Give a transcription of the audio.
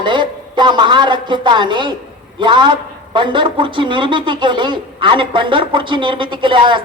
त्या महारक्षिताने या पंढरपूरची निर्मिती केली आणि पंढरपूरची निर्मिती केली.